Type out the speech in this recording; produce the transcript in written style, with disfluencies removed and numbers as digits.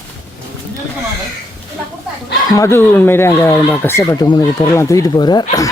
மது உண்மையிலே அங்கே ரொம்ப கஷ்டப்பட்டு முன்னுக்கு பொருளாம் தூக்கிட்டு போகிறார்.